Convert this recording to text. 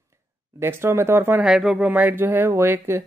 dextromethorphan hydrobromide जो है वो एक